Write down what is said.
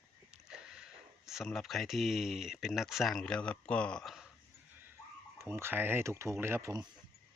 สำหรับใครที่เป็นนักสร้างอยู่แล้วครับก็ ผมขายให้ถูกๆเลยครับผม